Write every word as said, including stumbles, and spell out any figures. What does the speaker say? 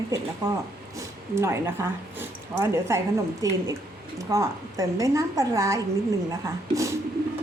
เผ็ดแล้วก็ หน่อยนะคะเพราะเดี๋ยวใส่ขนมจีนอีกก็เติมด้วยน้ำปลาร้าอีกนิดนึงนะคะ